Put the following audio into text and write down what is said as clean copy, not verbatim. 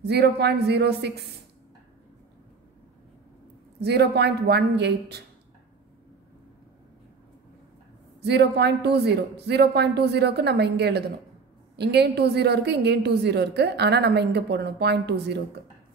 0.06, 0.18, 0.20. 0.20க்கு நம்ம இங்கே எழுதணும். இங்கேயும் 20 இருக்குது, இங்கேயும் 20 இருக்குது. ஆனால் நம்ம இங்கே போடணும் 0.20க்கு.